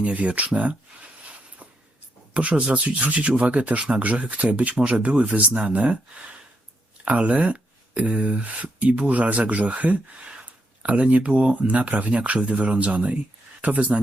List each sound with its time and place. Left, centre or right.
0.0 s speech: right
2.3 s speech: right
7.0 s speech: right